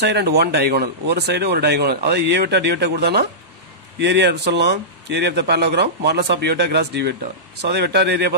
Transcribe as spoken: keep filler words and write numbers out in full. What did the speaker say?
Side and one diagonal. ஒரு side ஒரு diagonal. அதாவது ஏ vector D vector கொடுத்தானா area சொல்லலாம். Area of the parallelogram, modulus of A vector cross D vector. So அதே vector area.